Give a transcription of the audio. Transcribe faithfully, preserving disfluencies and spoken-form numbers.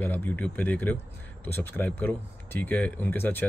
अगर आप यूट्यूब पे देख रहे हो तो सब्सक्राइब करो, ठीक है। उनके साथ शायद।